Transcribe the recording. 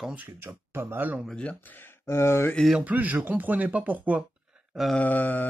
ce qui est déjà pas mal, on va dire. Et en plus, je comprenais pas pourquoi.